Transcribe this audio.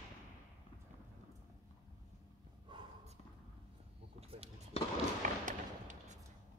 Beaucoup de fatigue.